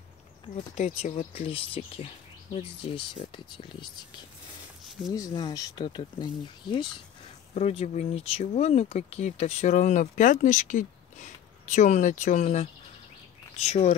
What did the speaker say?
Вот эти вот листики. Вот здесь вот эти листики. Не знаю, что тут на них есть. Вроде бы ничего, но какие-то все равно пятнышки темно-темно черные.